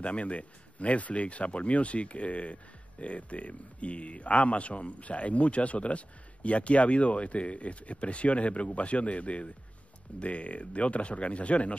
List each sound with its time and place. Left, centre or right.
0.0 s speech: left